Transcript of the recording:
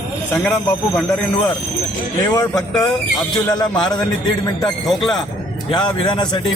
संग्राम बापू भंडारींवर केवळ फक्त अब्दुल्लाला महाराजांनी 1.5 मिनिटात ठोकला या विधानासाठी.